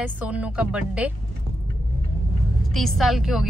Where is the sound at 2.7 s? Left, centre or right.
Centre.